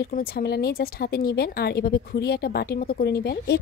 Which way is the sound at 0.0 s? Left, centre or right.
Left.